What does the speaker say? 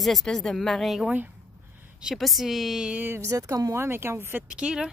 Des espèces de maringouins. Je sais pas si vous êtes comme moi, mais quand vous vous faites piquer, là,